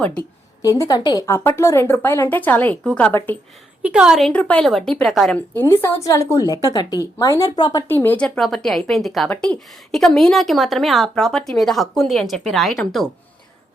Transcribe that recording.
వడ్డీ. ఎందుకంటే అప్పట్లో 2 రూపాయలంటే చాలా ఎక్కువ కాబట్టి. ఇక ఆ 2 రూపాయల వడ్డీ ప్రకారం ఇన్ని సంవత్సరాలకు లెక్క కట్టి minor property major property అయిపోయింది కాబట్టి ఇక మీనాకి మాత్రమే ఆ ప్రాపర్టీ మీద హక్కు ఉంది అని చెప్పి రాయటంతో.